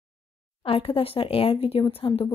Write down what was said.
Arkadaşlar, eğer videomu tam da bu